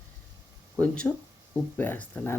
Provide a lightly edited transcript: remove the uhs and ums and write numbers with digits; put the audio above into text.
కొంచెం ఉప్పు వేస్తున్నాను.